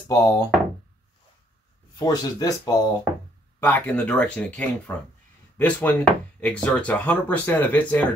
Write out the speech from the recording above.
Ball forces this ball back in the direction it came from. This one exerts 100% of its energy.